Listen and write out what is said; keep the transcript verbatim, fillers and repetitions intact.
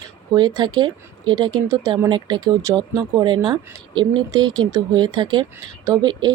হয়ে থাকে। এটা কিন্তু তেমন একটা কেউ যত্ন করে না, এমনিতেই কিন্তু হয়ে থাকে। তবে এই।